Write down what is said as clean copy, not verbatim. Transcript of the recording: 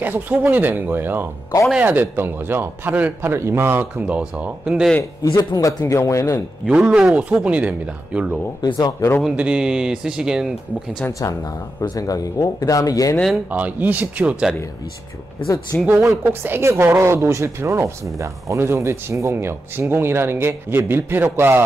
계속 소분이 되는 거예요. 꺼내야 됐던 거죠. 팔을 이만큼 넣어서. 근데 이 제품 같은 경우에는 욜로 소분이 됩니다. 욜로. 그래서 여러분들이 쓰시기엔 뭐 괜찮지 않나 그런 생각이고, 그 다음에 얘는 20kg짜리예요. 20kg. 그래서 진공을 꼭 세게 걸어 놓으실 필요는 없습니다. 어느 정도의 진공력, 진공이라는 게 이게 밀폐력과